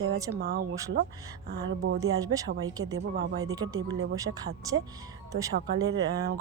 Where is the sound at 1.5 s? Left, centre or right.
Right.